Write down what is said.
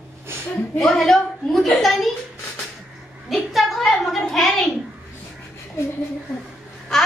ओ hello, मुंह दिखता नहीं? दिखता तो है मगर है नहीं।